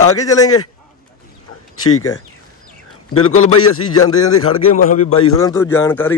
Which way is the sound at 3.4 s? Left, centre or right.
Left.